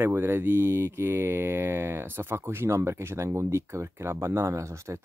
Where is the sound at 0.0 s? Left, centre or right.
Right.